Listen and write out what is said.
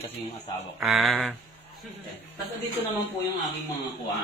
Kasi yung asawa ko. Ah. Tapos dito naman po yung aking mga kuha.